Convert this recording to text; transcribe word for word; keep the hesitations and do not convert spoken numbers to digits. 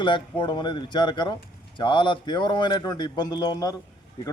లేకపోవడం అనేది విచారకరం. చాలా తీవ్రమైనటువంటి ఇబ్బందుల్లో ఉన్నారు. ఇక్కడ.